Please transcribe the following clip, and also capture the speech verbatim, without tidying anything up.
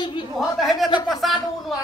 मुह दहने तऽ पसा दू।